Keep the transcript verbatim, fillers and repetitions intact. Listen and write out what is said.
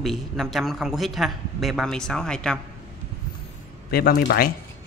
Bị năm trăm không có hit ha. B ba mươi sáu hai trăm, B ba mươi bảy.